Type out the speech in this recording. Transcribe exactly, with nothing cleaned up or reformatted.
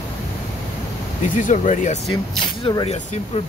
This is already a sim. This is already a simple.